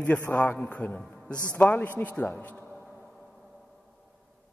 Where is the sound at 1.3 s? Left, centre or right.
Centre.